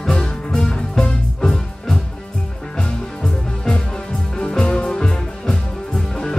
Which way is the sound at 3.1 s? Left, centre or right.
Centre.